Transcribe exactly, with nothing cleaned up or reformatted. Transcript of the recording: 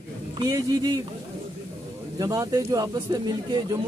P A G D जमातें जो आपस में मिलके जम्मू।